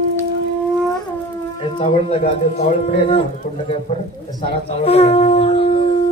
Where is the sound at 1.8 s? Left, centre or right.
Left.